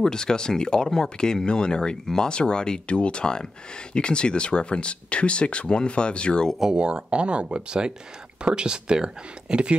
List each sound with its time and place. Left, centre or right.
0.0 s speech: centre
6.7 s speech: right